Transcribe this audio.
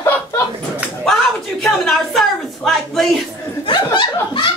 Why would you come in our service like this?